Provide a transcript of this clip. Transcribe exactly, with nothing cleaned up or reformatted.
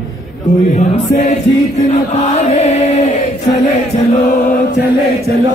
कोई हमसे जीत न पावे, चले चलो चले चलो.